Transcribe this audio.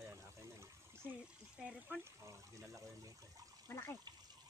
Ayan, akin yan. Si styrofoam? Oh, dinala ko yan dito. Malaki.